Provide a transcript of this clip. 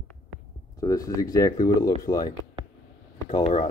So this is exactly what it looks like in Colorado.